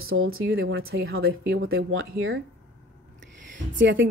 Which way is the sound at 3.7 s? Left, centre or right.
Right.